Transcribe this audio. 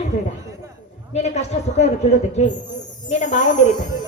ಬೇಡ. ನಿನ್ನ ಕಷ್ಟ ಸುಖವನ್ನು ಕೇಳೋದಕ್ಕೆ ನಿನ್ನ ಮಾವಂದಿರಿದ್ದಾರೆ.